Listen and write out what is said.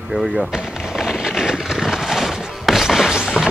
Here we go.